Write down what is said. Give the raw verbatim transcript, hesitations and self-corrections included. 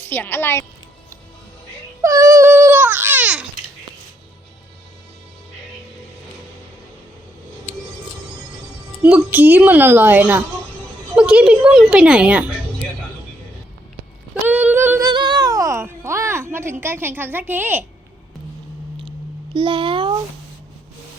เสียงอะไร เมื่อกี้มันอะไรนะ เมื่อกี้บิ๊กบ้องมันไปไหนอะ ว้ามาถึงการแข่งขันสักที แล้ว